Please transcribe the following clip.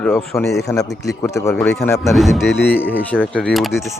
অপশনে এখানে আপনি ক্লিক করতে পারবেন। এখানে আপনার এই যে ডেইলি হিসেবে একটা রিওয়ার্ড দিতেছে।